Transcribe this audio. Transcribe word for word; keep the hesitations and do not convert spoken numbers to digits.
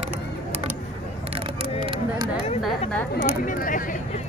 Ndak, ndak, ndak, ndak.